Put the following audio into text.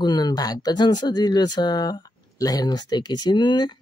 गुणन भाग त झन् सजिलो छ। ल हेर्नुहोस् त एकैछिन।